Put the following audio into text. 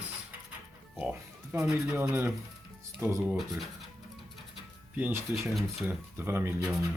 O, 2 miliony 100 zł, 5 tysięcy, 2 miliony.